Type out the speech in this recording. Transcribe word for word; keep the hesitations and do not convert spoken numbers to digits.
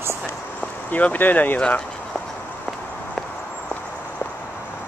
You won't be doing any of that.